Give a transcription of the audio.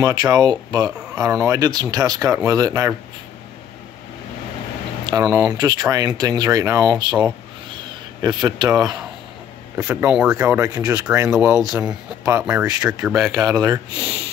Much out, but I don't know. I did some test cutting with it, and I don't know. I'm just trying things right now, so if it don't work out, I can just grind the welds and pop my restrictor back out of there.